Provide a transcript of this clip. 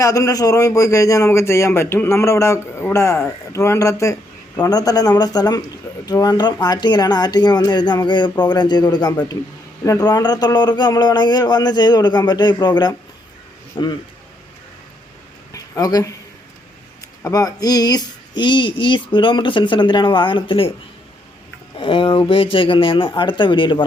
അതുകൊണ്ട് ഷോറൂമിൽ പോയി കഴിഞ്ഞാൽ നമുക്ക് ചെയ്യാൻ പറ്റും. നമ്മുടെ ഇവിടെ ട്രിവാൻഡ്രത്തല്ല, നമ്മുടെ സ്ഥലം ട്രിവാൻഡ്രം ആറ്റിങ്ങലാണ്. ആറ്റിങ്ങൽ വന്നു കഴിഞ്ഞാൽ നമുക്ക് പ്രോഗ്രാം ചെയ്ത് കൊടുക്കാൻ പറ്റും. പിന്നെ ട്രിവാൻഡ്രത്തുള്ളവർക്ക് നമ്മൾ വേണമെങ്കിൽ വന്ന് ചെയ്ത് കൊടുക്കാൻ പറ്റും ഈ പ്രോഗ്രാം. ഓക്കെ, അപ്പോൾ ഈ ഈ ഈ സ്പീഡോമീറ്റർ സെൻസർ എന്തിനാണ് വാഹനത്തിൽ ഉപയോഗിച്ചേക്കുന്നതെന്ന് അടുത്ത വീഡിയോയിൽ പറയാം.